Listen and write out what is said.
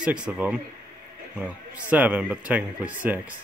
Six of them. Well, seven, but technically six.